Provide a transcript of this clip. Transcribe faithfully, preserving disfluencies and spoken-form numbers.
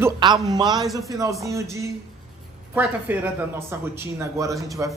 A mais um finalzinho de quarta-feira da nossa rotina. Agora a gente vai